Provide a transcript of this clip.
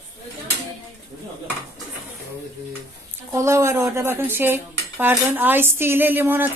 Kola var orada bakın şey, pardon, ice tea ile limonata.